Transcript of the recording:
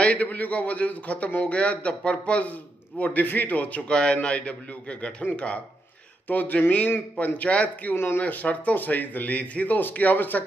NIW का वजूद खत्म हो गया, the purpose वो डिफीट हो चुका है NIW के गठन का। तो ज़मीन पंचायत की उन्होंने शर्तों सहित ली थी, तो उसकी आवश्यकता।